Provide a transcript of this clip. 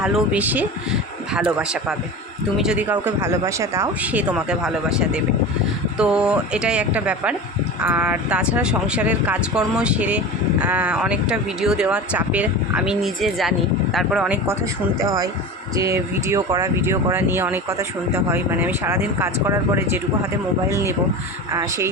ভালোবেসে ভালোবাসা পাবে। তুমি যদি কাউকে ভালোবাসা দাও, সে তোমাকে ভালোবাসা দেবে। তো এটাই একটা ব্যাপার। আর তাছাড়া সংসারের কাজকর্ম সেরে অনেকটা ভিডিও দেওয়ার চাপের, আমি নিজে জানি। তারপরে অনেক কথা শুনতে হয় যে ভিডিও করা নিয়ে অনেক কথা শুনতে হয়। মানে আমি সারাদিন কাজ করার পরে যেটুকু হাতে মোবাইল নেব সেই।